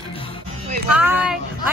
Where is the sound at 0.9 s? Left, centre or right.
Centre.